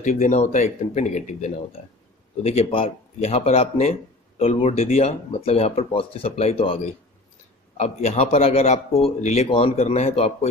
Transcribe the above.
देना होता है, एक पिन पे निगेटिव देना होता है। तो देखिए यहाँ पर आपने 12 वोल्ट दे दिया, मतलब यहाँ पर पॉजिटिव सप्लाई तो आ गई। अब यहाँ पर अगर आपको रिले को ऑन करना है तो आपको